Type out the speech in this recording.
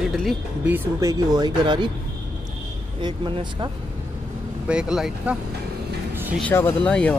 डली 20 रुपए की वो आई गरारी। एक मैंने इसका बैक लाइट का शीशा बदला ये।